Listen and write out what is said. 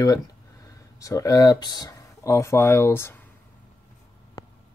Do it. So apps, all files.